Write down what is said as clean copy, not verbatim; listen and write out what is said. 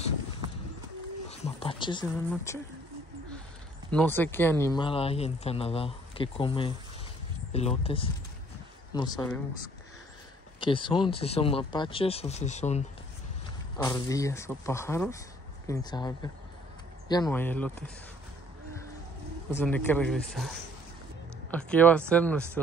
Los mapaches en la noche. No sé qué animal hay en Canadá que come elotes. No sabemos qué son, si son mapaches o si son ardillas o pájaros. Quién sabe. Ya no hay elotes. Vamos a tener que regresar. Aquí va a ser nuestra.